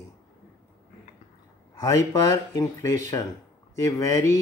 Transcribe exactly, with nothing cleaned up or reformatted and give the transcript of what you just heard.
Hyperinflation, a very